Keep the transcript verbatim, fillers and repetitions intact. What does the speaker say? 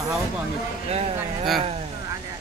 हा.